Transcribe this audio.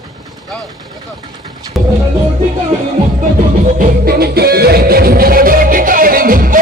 నోటికాడి ముద్ద.